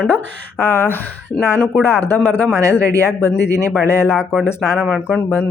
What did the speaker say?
ನಾನು ಕೂಡ ಅರ್ಧಂಬರ್ಧ ಮನೇಲಿ ರೆಡಿಯಾಗಿ ಬಂದಿದ್ದೀನಿ. ಬಳೆ ಎಲ್ಲ ಹಾಕ್ಕೊಂಡು ಸ್ನಾನ ಮಾಡ್ಕೊಂಡು ಬಂದು.